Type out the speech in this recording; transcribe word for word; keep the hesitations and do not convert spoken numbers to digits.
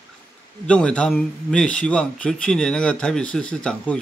认为他没有希望。就去年那个台北市市长候。